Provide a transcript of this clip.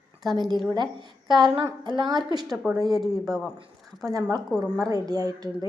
കമൻറ്റിലൂടെ. കാരണം എല്ലാവർക്കും ഇഷ്ടപ്പെടും ഈ ഒരു വിഭവം. അപ്പോൾ നമ്മൾ കുറുമ റെഡി ആയിട്ടുണ്ട്.